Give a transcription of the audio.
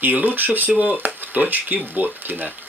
И лучше всего в точке Боткина.